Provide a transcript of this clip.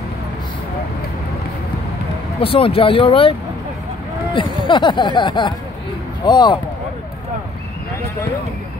What's on, John? You all right? Oh.